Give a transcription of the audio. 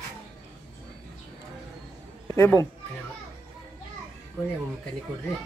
Eh, bong. Kaya, wala yung mekaniko rin.